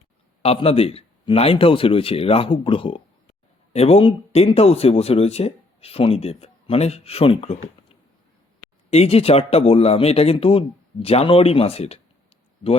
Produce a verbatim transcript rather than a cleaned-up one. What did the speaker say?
আপনাদের নাইন্থ হাউসে রয়েছে রাহু গ্রহ এবং টেন্থ হাউসে বসে রয়েছে শনিদেব, মানে শনি গ্রহ। এই যে চার্টটা বললাম, এটা কিন্তু জানুয়ারি মাসের দু।